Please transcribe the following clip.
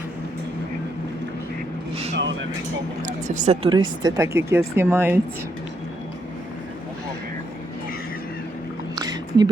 Це все туристи, так як я знімають. Ніби.